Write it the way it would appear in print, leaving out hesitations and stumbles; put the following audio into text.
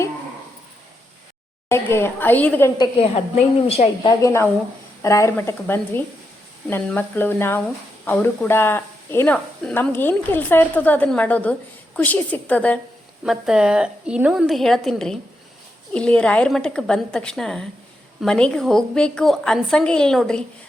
ಬೆಳಗ್ಗೆ 5 ಗಂಟೆಗೆ 15 ನಿಮಿಷ ಇದ್ದಾಗೆ ನಾವು ರಾಯರ ಮಠಕ್ಕೆ ಬಂದ್ವಿ. ನನ್ನ ಮಕ್ಕಳು, ನಾವು, ಅವರು ಕೂಡ. ಏನೋ ನಮಗೇನು ಕೆಲಸ ಇರ್ತದೋ ಅದನ್ನು ಮಾಡೋದು ಖುಷಿ ಸಿಗ್ತದೆ. ಮತ್ತು ಇನ್ನೂ ಒಂದು ಹೇಳ್ತೀನಿ ರೀ, ಇಲ್ಲಿ ರಾಯರ ಮಠಕ್ಕೆ ಬಂದ ತಕ್ಷಣ ಮನೆಗೆ ಹೋಗಬೇಕು ಅನ್ಸಂಗೆ ಇಲ್ಲ ನೋಡ್ರಿ.